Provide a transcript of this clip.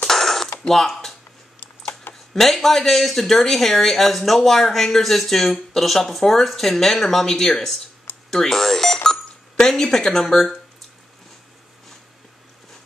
Locked. Make My Day is to Dirty Harry as No Wire Hangers is to Little Shop of Horrors, Tin Men, or Mommy Dearest. 3. Ben, you pick a number.